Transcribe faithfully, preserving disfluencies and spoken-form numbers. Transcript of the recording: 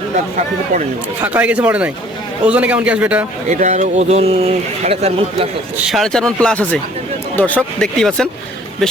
দাঁত ফাঁক হয়েছে, পড়েনি। ফাঁকা হয়ে গেছে, পড়ে নাই। ওজনে কেমন কি আসবে এটা? এটার ওজন সাড়ে চার মন প্লাস আছে। সাড়ে চার মন প্লাস আছে। দর্শক দেখতেই পাচ্ছেন, বেশ।